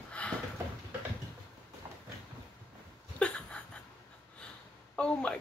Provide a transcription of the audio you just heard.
Oh my